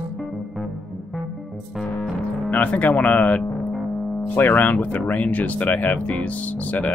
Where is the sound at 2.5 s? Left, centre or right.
Left.